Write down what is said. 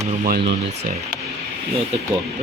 Нормально не цей. І отако.